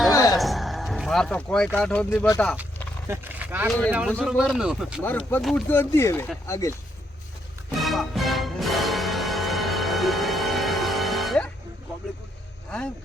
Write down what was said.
માર તો કોઈ કાઠો જ નહીં બટા. મારો પગ ઉઠતો જ નહીં હવે આગળ. હા.